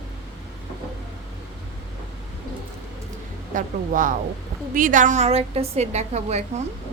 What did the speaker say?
তারপর ওয়াও, খুবই দারুণ আরও একটা সেট দেখাবো এখন।